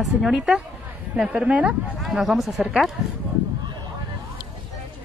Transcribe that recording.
Señorita, la enfermera, nos vamos a acercar.